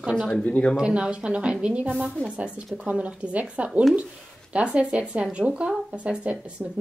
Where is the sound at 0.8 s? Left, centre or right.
Centre.